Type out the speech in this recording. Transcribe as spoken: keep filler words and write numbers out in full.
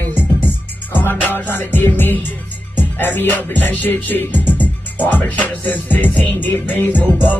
Call my dog tryna get me. Add me up, bitch, ain't shit cheap. Oh, I've been trapping since fifteen, get beans, move.